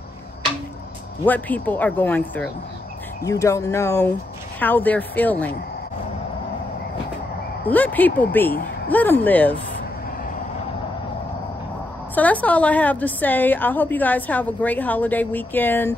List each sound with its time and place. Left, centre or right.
1.2 s a woman's voice: centre
7.6 s a woman's voice: centre
12.2 s a woman's voice: centre